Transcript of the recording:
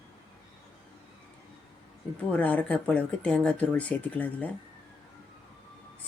இப்போ ஒரு அரை கப் அளவுக்கு தேங்காய் துருவல் சேர்த்துக்கலாம். இதில்.